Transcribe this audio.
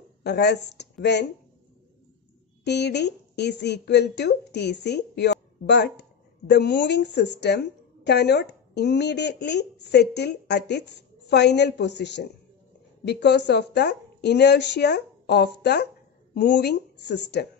Rest when TD is equal to TC, but the moving system cannot immediately settle at its final position because of the inertia of the moving system.